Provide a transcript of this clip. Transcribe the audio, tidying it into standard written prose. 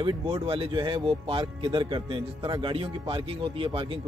Boat वाले जो है वो पार्क किधर करते हैं। जिस तरह गाड़ियों की पार्किंग होती है, पार्किंग।